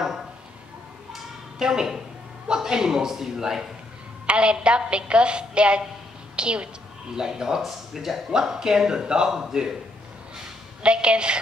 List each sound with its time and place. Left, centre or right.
1.6 s speech: centre
4.3 s a woman's voice: right
10.8 s a woman's voice: right